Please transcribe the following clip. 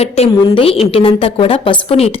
కట్టే ముందే ఇంటినంతా కూడా పసుపు నీటితో